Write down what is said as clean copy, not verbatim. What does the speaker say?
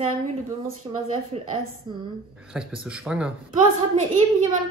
Sehr müde bin, muss ich immer sehr viel essen. Vielleicht bist du schwanger. Boah, es hat mir eben jemand